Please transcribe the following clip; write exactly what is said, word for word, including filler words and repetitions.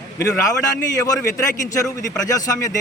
మీరు రావడాన్ని ఎవరు వ్యతిరేకించరు. ఇది ప్రజాస్వామ్య.